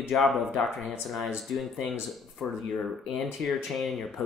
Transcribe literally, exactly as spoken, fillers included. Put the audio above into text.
Job of Doctor Hansen and I is doing things for your anterior chain and your